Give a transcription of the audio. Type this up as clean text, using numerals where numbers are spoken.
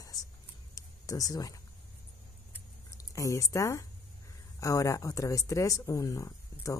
Entonces, bueno, ahí está. Ahora otra vez 3, 1, 2.